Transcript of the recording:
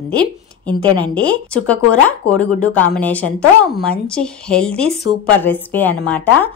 ఇంతేనండి, చుక్కకూర కోడిగుడ్డు కాంబినేషన్తో మంచి healthy super recipe అనమాట.